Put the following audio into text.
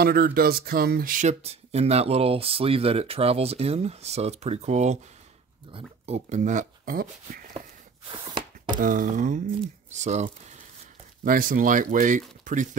Monitor does come shipped in that little sleeve that it travels in, so it's pretty cool. Go ahead and open that up. So nice and lightweight, pretty thin.